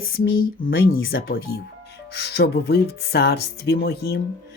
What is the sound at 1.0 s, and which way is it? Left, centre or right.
Speech, left.